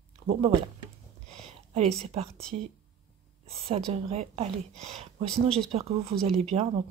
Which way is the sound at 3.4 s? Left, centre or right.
Right.